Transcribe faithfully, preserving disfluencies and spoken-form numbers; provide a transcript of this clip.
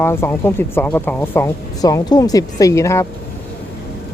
อนสองทุ่มสิบสองกับสองสองสองทุ่มสิบสี่นะครับ